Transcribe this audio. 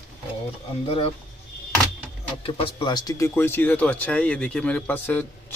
और अंदर आपके पास प्लास्टिक की कोई चीज़ है तो अच्छा है। ये देखिए मेरे पास।